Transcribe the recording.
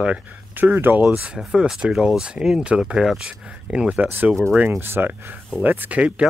So $2, our first $2 into the pouch, in with that silver ring. So let's keep going.